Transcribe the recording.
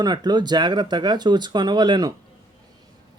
జాగ్రత్తగా చూచుకొనవలెను.